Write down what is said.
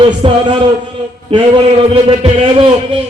వస్తా ఉన్నారు. ఎవరు వదిలిపెట్టలేదు.